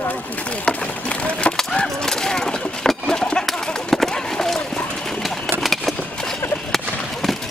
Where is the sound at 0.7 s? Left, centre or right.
Left.